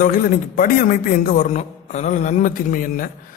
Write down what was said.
வகையில் இன்னைக்கு படி அமைப்பு எங்கே வரணும், அதனால் நன்மை தீன்மை என்ன,